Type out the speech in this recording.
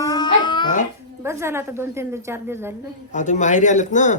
हा? बस झालं आता, 2-3 दिवस, 4 दिवस झाले ना. हा, तुम्ही माहेरी आलेत ना?